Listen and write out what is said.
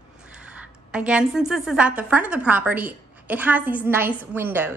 Again, since this is at the front of the property, it has these nice windows.